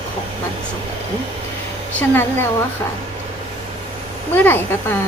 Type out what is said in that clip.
ของมันเสมอ ฉะนั้นแล้วอะค่ะ เมื่อไหร่ก็ตา